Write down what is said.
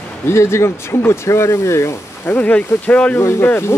이게 지금 전부 재활용이에요. 그래서 그 재활용인데.